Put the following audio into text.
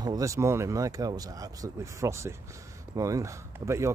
Well, this morning my car was absolutely frosty. This morning. I bet your